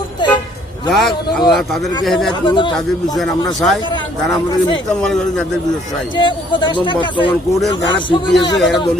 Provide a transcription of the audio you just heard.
যাক, আল্লাহ তাদেরকে হেদায়েত করুক, তাদের বিচার আমরা চাই। যারা আমাদেরকে মিথ্যা মামলা করে তাদের বিচার চাই। এবং বর্তমান কোর্টে যারা পিপি আছে এরা দলীয়।